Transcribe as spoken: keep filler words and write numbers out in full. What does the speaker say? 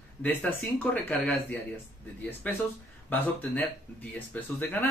De estas cinco recargas diarias de diez pesos, vas a obtener diez pesos de ganancia.